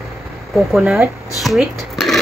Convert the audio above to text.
Coconut sweet.